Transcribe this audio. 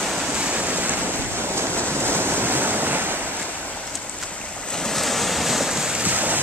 (no speech)